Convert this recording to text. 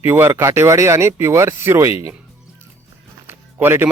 Pure Katewadi आणि pure Sirohi quality.